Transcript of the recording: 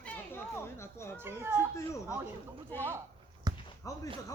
놔둬, 놔둬, 놔둬. 7대6. 놔둬. 너무 좋아. 가운데 있어.